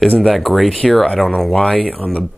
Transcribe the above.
isn't that great here. I don't know why. On the